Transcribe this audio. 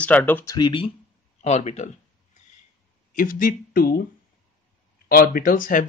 Start of 3d orbital. If the two orbitals have